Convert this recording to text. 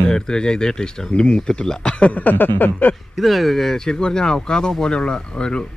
എടുത്തു കഴിഞ്ഞാൽ ഇതേ ടേസ്റ്റാണ്. ഇത് മൂത്തിട്ടില്ല. ഇത് ശരിക്കും പറഞ്ഞാൽ അവക്കാതോ പോലെയുള്ള ഒരു.